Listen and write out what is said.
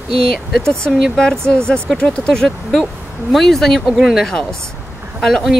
I to, co mnie bardzo zaskoczyło, to to, że był moim zdaniem ogólny chaos. Ale oni